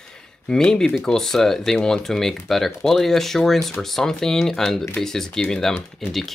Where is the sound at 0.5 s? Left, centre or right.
Centre.